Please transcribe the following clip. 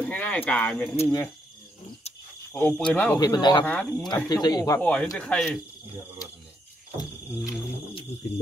ง่ายๆ กายแม่นี่ไง โอ้ เปิดมา โอเค เป็นไงครับ หาถึงมือ ครับ ที่ใส่อีกครับ โอ้ย เห็นแต่ไข่ กิน